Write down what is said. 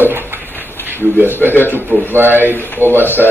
You'll be expected to provide oversight.